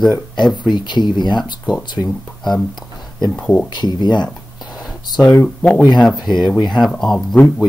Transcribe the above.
That every Keyv app's got to import Keyv app. So what we have here, we have our root